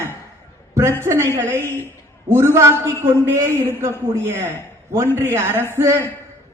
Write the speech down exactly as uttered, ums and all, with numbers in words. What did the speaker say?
பிரச்சனைகளை உருவாக்கி கொண்டே இருக்கக்கூடிய ஒன்றிய அரசு.